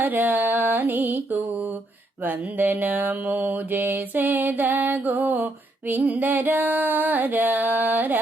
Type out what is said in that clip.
నీకు వందనము చేసేదగో విందరారా.